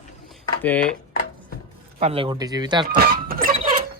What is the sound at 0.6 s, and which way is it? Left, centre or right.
Speech, centre.